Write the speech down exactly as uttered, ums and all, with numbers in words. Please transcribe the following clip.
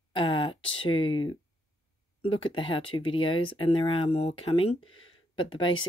uh, to look at the how-to videos, and there are more coming, but the basic